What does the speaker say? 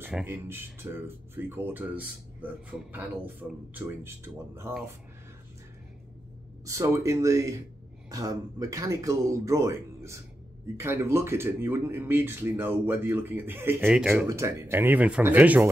From inch to 3/4, the front panel from 2 inch to 1.5. So in the mechanical drawings, you kind of look at it and you wouldn't immediately know whether you're looking at the 8 inch or the 10 inch. And even from visual